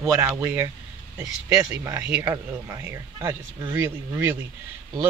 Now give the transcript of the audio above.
What I wear, especially my hair. I love my hair. I just really, really love.